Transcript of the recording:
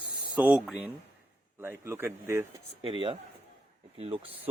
So green, like look at this area, it looks.